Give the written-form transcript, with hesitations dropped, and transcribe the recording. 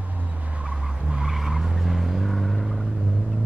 (no speech)